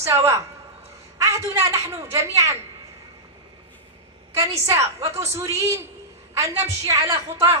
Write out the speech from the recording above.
المساواة. عهدنا نحن جميعا كنساء وكسوريين أن نمشي على خطاهم.